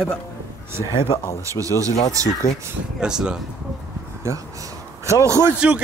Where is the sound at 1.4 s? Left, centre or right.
Right.